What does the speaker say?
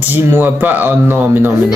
Dis-moi pas. Oh non, mais non, mais non.